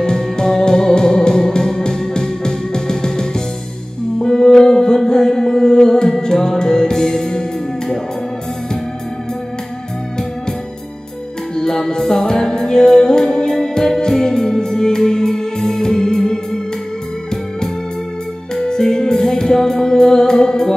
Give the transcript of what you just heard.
Màu. Mưa vẫn hay mưa cho đời biến động, làm sao em nhớ những vết chim gì? Xin hãy cho mưa qua.